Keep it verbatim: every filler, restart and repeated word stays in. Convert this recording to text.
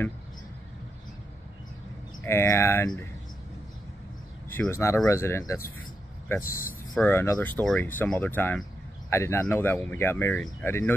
And she was not a resident. That's, that's for another story some other time. I did not know that when we got married. I didn't know.